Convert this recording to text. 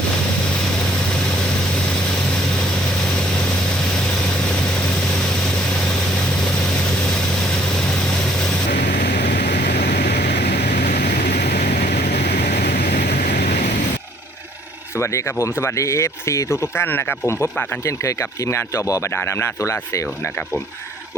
สวัสดีครับผมสวัสดี FC ทุกท่านนะครับผมพบปะกันเช่นเคยกับทีมงานจอบอบาดาลอำนาจโซลาร์เซลล์นะครับผม